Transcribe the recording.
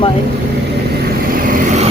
Kumain.